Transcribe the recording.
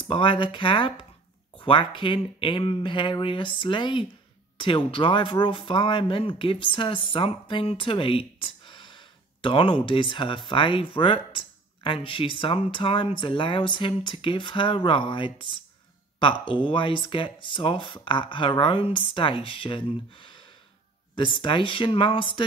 By the cab, quacking imperiously, till driver or fireman gives her something to eat. Donald is her favourite, and she sometimes allows him to give her rides, but always gets off at her own station. The station master